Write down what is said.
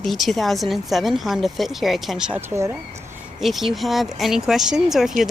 The 2007 Honda Fit here at Ken Shaw Toyota. If you have any questions or if you'd